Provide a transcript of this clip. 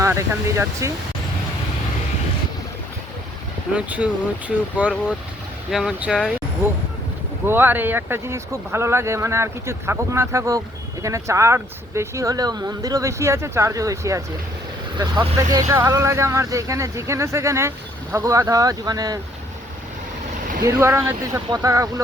আর এখান দিয়ে যাচ্ছি। উঁচু উঁচু পর্বত যেমন চাই। গোয়ার এই একটা জিনিস খুব ভালো লাগে, মানে আর কিছু থাকুক না থাকুক, এখানে চার্চ বেশি হলেও মন্দিরও বেশি আছে, চার্চও বেশি আছে। তো সব থেকে এটা ভালো লাগে আমার যে এখানে যেখানে সেখানে ভগবা ধ্বজ, মানে গেরুয়া রঙের যেসব পতাকাগুলো।